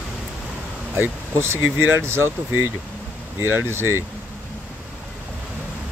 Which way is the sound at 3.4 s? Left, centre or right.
Right.